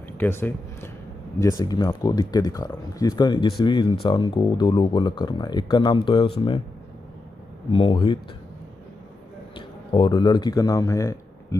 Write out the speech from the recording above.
कैसे? जैसे कि मैं आपको दिख के दिखा रहा हूँ कि इसका जिस भी इंसान को दो लोगों को अलग करना है, एक का नाम तो है उसमें मोहित और लड़की का नाम है।